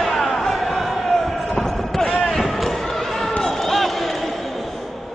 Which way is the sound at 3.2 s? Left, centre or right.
Left.